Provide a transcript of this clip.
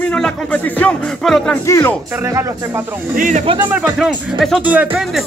La competición, pero tranquilo, te regalo este patrón. Y después dame el patrón, eso tú dependes.